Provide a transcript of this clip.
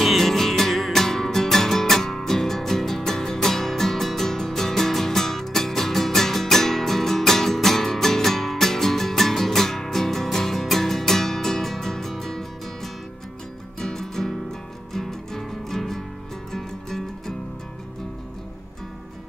Here.